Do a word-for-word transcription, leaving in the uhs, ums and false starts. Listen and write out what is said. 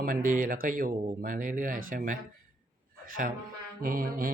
มันดีแล้วก็อยู่มาเรื่อยๆใช่ไหม ครับ อืม